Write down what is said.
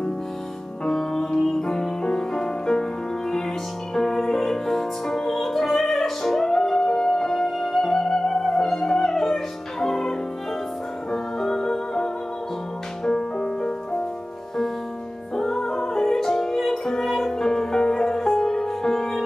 Nun geh ich hin zu der schüchternen Frau, weil die Perverse.